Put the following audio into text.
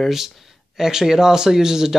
Actually, it also uses a